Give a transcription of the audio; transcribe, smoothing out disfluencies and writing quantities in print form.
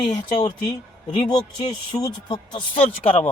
ह्याच्यावरती रिबोकचे शूज फक्त सर्च करा.